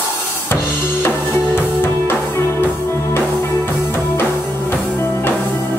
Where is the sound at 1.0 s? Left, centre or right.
Left.